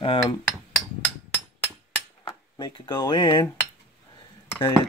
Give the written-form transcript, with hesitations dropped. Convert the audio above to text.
Make it go in. Then